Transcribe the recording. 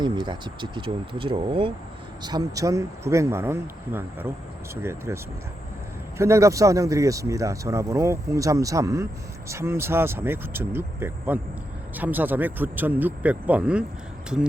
입니다. 집 짓기 좋은 토지로 3,900만원 희망가로 소개해 드렸습니다. 현장 답사 환영드리겠습니다. 전화번호 033-343-9600번, 343-9600번.